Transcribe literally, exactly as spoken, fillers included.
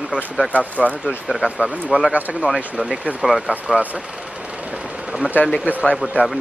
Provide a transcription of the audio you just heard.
Colour সুতার কাজ করা আছে, জরি সুতার কাজ পাবেন। গলার কাজটা কিন্তু অনেক সুন্দর, নেকলেস গলার কাজ করা আছে। আপনার চাইলে নেকলেস ট্রাই করতে পারবেন।